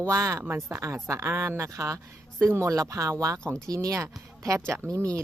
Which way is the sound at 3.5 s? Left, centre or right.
Right.